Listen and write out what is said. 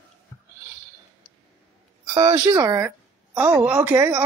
She's alright. Oh, okay.